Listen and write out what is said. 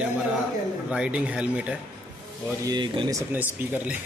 हमारा riding helmet है और ये गणेश अपना स्पीकर ले।